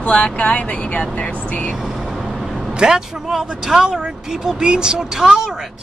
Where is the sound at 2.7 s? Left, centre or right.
Centre.